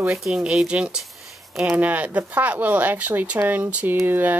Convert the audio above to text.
Wicking agent, and the pot will actually turn to